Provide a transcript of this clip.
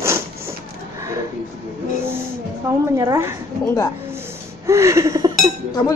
Kamu menyerah? Enggak. Kamu.